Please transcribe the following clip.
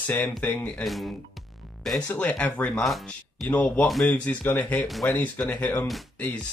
Same thing in basically every match. You know what moves he's going to hit, when he's going to hit them. He's